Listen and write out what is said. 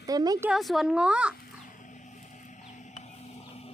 แต่ไม่เจอสวนเงาะ